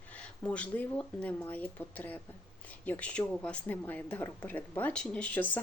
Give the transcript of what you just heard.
Можливо, немає потреби. Якщо у вас немає дару передбачення, що саме.